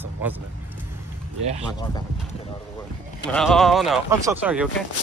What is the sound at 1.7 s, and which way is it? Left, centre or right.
Speech, centre.